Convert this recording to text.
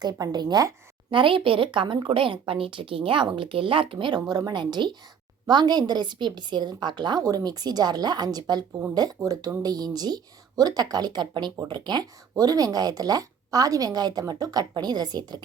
பண்ணுறீங்க. நிறைய பேர் கமெண்ட் கூட எனக்கு பண்ணிகிட்ருக்கீங்க. அவங்களுக்கு எல்லாருக்குமே ரொம்ப ரொம்ப நன்றி. வாங்க இந்த ரெசிபி எப்படி செய்கிறதுன்னு பார்க்கலாம். ஒரு மிக்சி ஜாரில் 5 பல் பூண்டு, ஒரு துண்டு இஞ்சி, ஒரு தக்காளி கட் பண்ணி போட்டிருக்கேன். ஒரு வெங்காயத்தில் பாதி வெங்காயத்தை மட்டும் கட் பண்ணி இதில் சேர்த்துருக்கேன்.